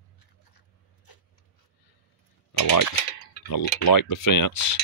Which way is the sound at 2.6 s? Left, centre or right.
Left.